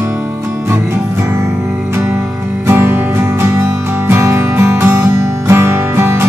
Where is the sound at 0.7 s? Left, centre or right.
Right.